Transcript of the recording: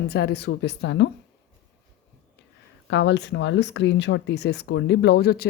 శారీస్ చూపిస్తాను. కావాల్సిన వాళ్ళు స్క్రీన్ షాట్ తీసేసుకోండి. బ్లౌజ్ వచ్చే.